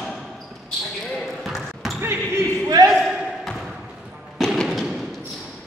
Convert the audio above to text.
Big P Swiss!